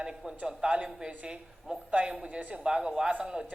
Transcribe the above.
కొంచెం తాలింపు వేసి ముక్తాయింపు చేసి బాగా వాసనలు వచ్చే.